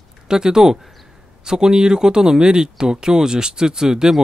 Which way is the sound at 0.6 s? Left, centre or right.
Centre.